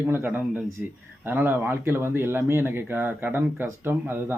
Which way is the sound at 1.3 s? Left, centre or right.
Right.